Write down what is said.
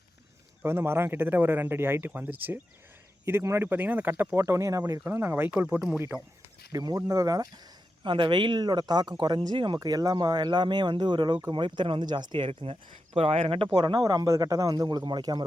இப்போ வந்து மரம் கிட்டத்தட்ட ஒரு 2 அடி ஹைட்டுக்கு வந்துருச்சு. இதுக்கு முன்னாடி பார்த்திங்கன்னா அந்த கட்டை போட்டோடனே என்ன பண்ணியிருக்கோம்னா, நாங்கள் வைக்கோல் போட்டு மூடிட்டோம். இப்படி மூடினதுனால அந்த வெயிலோட தாக்கம் குறைஞ்சி நமக்கு எல்லாமே வந்து ஓரளவுக்கு முளைப்புத்திறன் வந்து ஜாஸ்தியாக இருக்குங்க. இப்போ ஒரு 1000 கட்டை போடுறோன்னா ஒரு 50 கட்டை தான் வந்து உங்களுக்கு முளைக்காமல்.